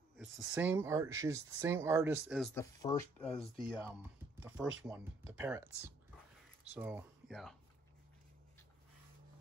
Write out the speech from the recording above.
It's the same art. She's the same artist as the first one, the Parrots. So yeah.